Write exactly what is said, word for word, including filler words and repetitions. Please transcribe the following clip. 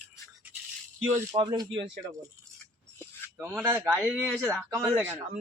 কি হয়েছে, প্রবলেম কি হয়েছে সেটা বলো। তোমরা গাড়ি নিয়ে এসে ধাক্কা মারলে কেন?